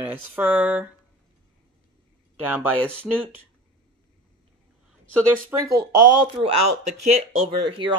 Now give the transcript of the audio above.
His fur, down by his snoot. So they're sprinkled all throughout the kit over here.